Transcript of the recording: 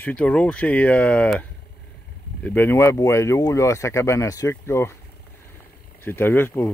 Je suis toujours chez Benoît Boileau, là, à sa cabane à sucre, là. C'était juste pour